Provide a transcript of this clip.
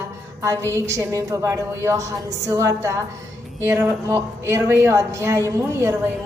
అవి క్షమింపబడవు. యోహాను సువార్త 20వ అధ్యాయము 23.